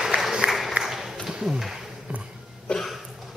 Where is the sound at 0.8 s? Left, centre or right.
Centre.